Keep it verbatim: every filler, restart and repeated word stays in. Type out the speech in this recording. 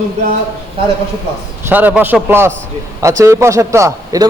সাড়ে পাঁচশো প্লাস। সাড়ে পাঁচশো প্লাস। আচ্ছা, এই পাশেরটা এটা?